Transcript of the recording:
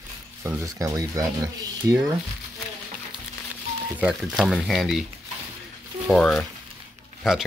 So I'm just gonna leave that in here, because that could come in handy for patching.